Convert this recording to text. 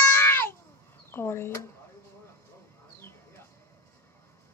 Orange.